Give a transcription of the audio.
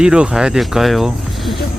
어디로 가야 될까요?